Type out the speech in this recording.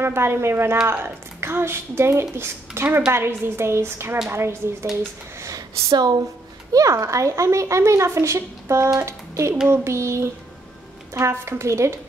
Battery may run out. Gosh dang it, these camera batteries these days. Camera batteries these days. So yeah, I may not finish it, but it will be half completed.